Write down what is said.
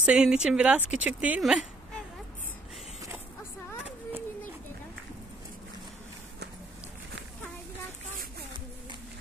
Senin için biraz küçük değil mi? Evet. O zaman büyüğüne gidelim. Kaydıraktan kayalım.